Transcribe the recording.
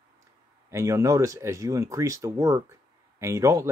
And you'll notice as you increase the work and you don't let